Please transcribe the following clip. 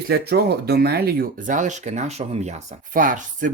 Після чого домелюю залишки нашого м'яса. Фарш з